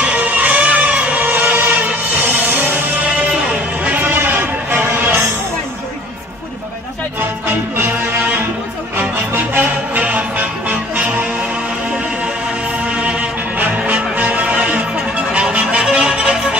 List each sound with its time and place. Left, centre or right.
0.0 s music: right
4.1 s music: right
7.2 s music: right
12.8 s music: right